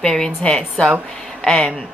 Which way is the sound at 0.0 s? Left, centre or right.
Centre.